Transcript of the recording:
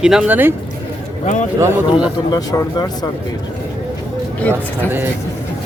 কি নাম জানি? রহমতুল্লাহ। রহমতুল্লাহ সর্দার সাব্বির। আরে।